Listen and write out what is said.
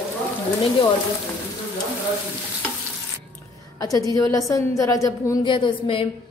भूनेंगे और भी। अच्छा जी, जो लहसुन ज़रा जब भून गया तो इसमें।